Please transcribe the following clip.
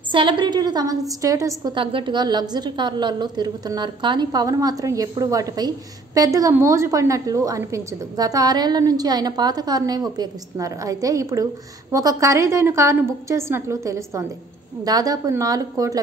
సెలబ్రిటీలు తమ స్టేటస్కు తగ్గట్టుగా లగ్జరీ కార్లలో తిరుగుతున్నారు. కానీ పవన్ మాత్రం ఎప్పుడు వాటిపై పెద్దగా మోజు పడినట్లు అనిపించదు. గత 6 ఏళ్ల నుంచి ఆయన పాత కారునే ఉపయోగిస్తున్నారు. అయితే ఇప్పుడు ఒక ఖరీదైన కారును బుక్ చేసినట్లు తెలుస్తోంది. దాదాపు 4 కోట్ల.